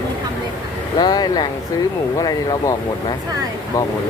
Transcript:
มีทำเลยค่ะ แล้วแหล่งซื้อหมูอะไรนี่เราบอกหมดไหม ใช่ค่ะ บอกหมด